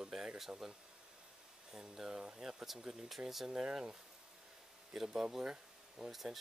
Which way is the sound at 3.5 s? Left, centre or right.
Right.